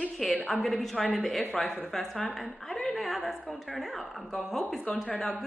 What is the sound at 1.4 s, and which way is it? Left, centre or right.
Speech, left.